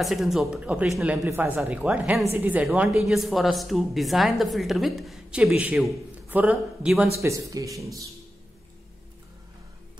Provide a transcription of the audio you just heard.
Capacitance operational amplifiers are required. Hence, it is advantageous for us to design the filter with Chebyshev for given specifications.